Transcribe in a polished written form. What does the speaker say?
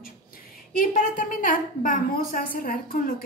Y para terminar, vamos a cerrar con lo que